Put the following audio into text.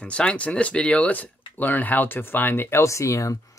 In science, in this video, let's learn how to find the LCM